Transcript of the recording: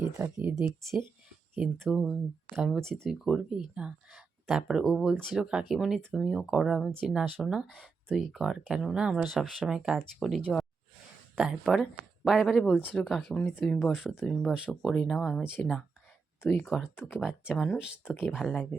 তাকিয়ে দেখছে, কিন্তু আমি বলছি তুই করবি না? তারপরে ও বলছিল কাকিমণি তুমিও করো। আমি বলছি না সোনা তুই কর, কেননা আমরা সবসময় কাজ করি জল। তারপর বারে বারে বলছিল কাকিমণি তুমি বসো তুমি বসো করে নাও। আমি বলছি না তুই কর, তোকে বাচ্চা মানুষ, তোকে ভালো লাগবে।